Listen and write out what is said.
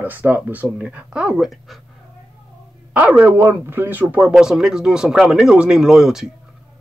Stop with something. I read one police report about some niggas doing some crime. A nigga was named Loyalty.